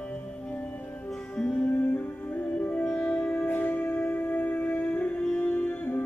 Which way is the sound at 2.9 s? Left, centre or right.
Centre.